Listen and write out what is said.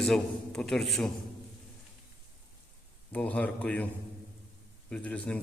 По торцю болгаркою відрізним.